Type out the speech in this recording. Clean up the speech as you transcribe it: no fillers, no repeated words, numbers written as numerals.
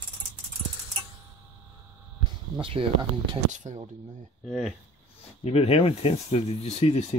Must be an intense field in there. Yeah. Yeah, but how intense did you see this thing?